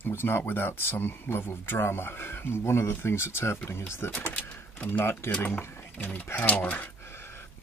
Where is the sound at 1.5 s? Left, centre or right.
Left.